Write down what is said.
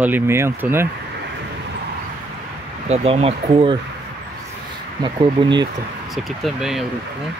Alimento, né? Para dar uma cor bonita. Isso aqui também é urucum.